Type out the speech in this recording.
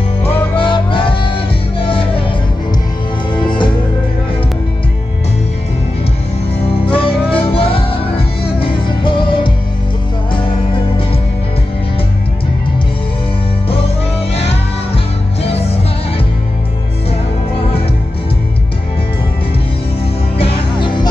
For my baby. Take your worries and hold the fire. Pour me out just like satellite. Got the